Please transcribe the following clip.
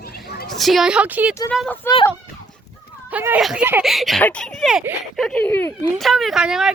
지금 혁킹이 쓰러졌어요. 혁킹 씨, 혁킹 인터뷰 가능할.